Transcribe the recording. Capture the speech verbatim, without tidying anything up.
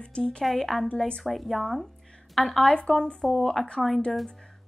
D K and lace weight yarn, and I've gone for a kind of